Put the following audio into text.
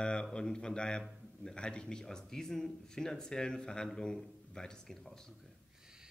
Und von daher halte ich mich aus diesen finanziellen Verhandlungen weitestgehend raus. Okay.